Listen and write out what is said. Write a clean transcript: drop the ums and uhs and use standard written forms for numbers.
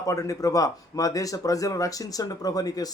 కాపాడండి ప్రభా. మా దేశ ప్రజలను రక్షించండి ప్రభా. నీకే.